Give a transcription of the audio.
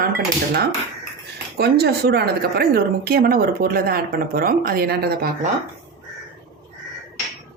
On பண்ணிட்டுலாம். கொஞ்சம் சூடானதுக்கப்புறம் இதில் ஒரு முக்கியமான ஒரு பொருளை தான் ஆட் பண்ண போகிறோம். அது என்னன்றதை பார்க்கலாம்.